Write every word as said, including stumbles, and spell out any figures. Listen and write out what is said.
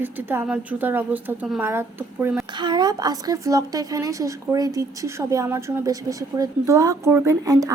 বৃষ্টিতে আমার জুতার অবস্থা তো মারাত্মক পরিমাণ খারাপ। আজকের ভ্লগটা এখানে শেষ করে দিচ্ছি। সবাই আমার জন্য বেশি বেশি করে দোয়া করবেন অ্যান্ড।